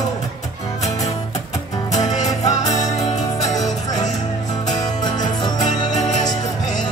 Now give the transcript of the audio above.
Many fine feathered friends, but their friendliness depends.